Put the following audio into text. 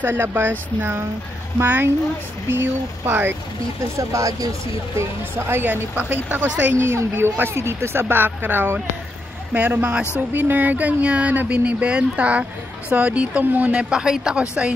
Sa labas ng Mines View Park dito sa Baguio City. So ayan, ipakita ko sa inyo yung view kasi dito sa background meron mga souvenir ganyan na binibenta. So dito muna ipakita ko sa inyo.